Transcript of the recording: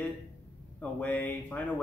Find a